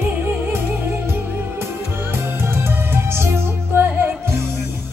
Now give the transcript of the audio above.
想过去。